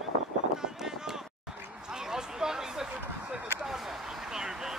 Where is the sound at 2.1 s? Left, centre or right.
Centre.